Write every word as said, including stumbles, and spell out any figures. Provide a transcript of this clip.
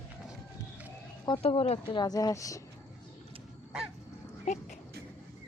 কত বড় একটা রাজহাঁস।